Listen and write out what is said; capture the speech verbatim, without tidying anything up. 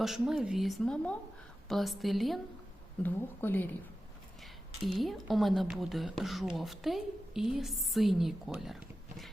Тож ми візьмемо пластилін двох кольорів. І у мене буде жовтий і синій колір.